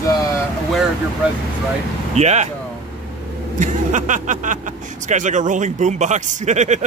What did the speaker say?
Aware of your presence, right? Yeah. So. This guy's like a rolling boombox.